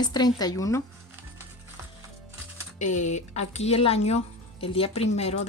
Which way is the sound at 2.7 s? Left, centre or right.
Left.